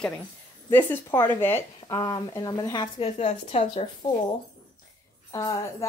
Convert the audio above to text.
Kidding. This is part of it, and I'm going to have to go through those tubs are full. That